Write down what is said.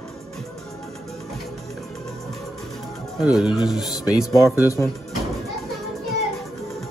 There's just space bar for this one.